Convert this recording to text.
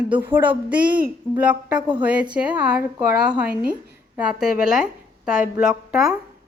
দুপুর অবধি ব্লগটা হয়েছে, আর করা হয়নি রাতের বেলায়, তাই ব্লগটা।